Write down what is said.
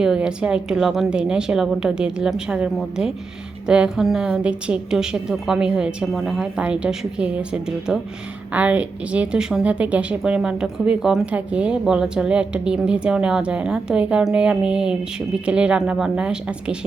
গেছে, আর একটু লবণ দিই নাই, সে লবণটাও দিয়ে দিলাম শাকের মধ্যে। তো এখন দেখছি একটু সেদ্ধ কমই হয়েছে মনে হয়, পানিটা শুকিয়ে গেছে দ্রুত। আর যেহেতু সন্ধ্যাতে গ্যাসের পরিমাণটা খুবই কম থাকে, বলা চলে একটা ডিম ভেজেও নেওয়া যায় না, তো এই কারণে আমি বিকেলে রান্না বান্না আজকে।